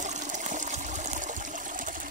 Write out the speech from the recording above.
(no speech)